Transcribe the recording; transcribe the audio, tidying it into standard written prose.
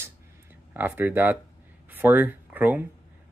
After that, for Chrome,